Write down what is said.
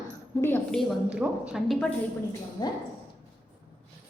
முடி அப்படியே வந்துடும். கண்டிப்பாக ட்ரை பண்ணிட்டு வாங்க.